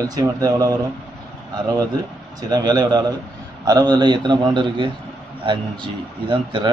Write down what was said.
LCM எடுத்தால் எவ்வளோ வரும்? 60. சரி, தான் வேலையோட அளவு. 60இல் எத்தனை 12 இருக்குது? 5. இதுதான் திரள்.